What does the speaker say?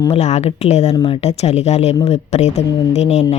ఆగట్లేదనమాట. చలిగాలి ఏమో విపరీతంగా ఉంది. నేను.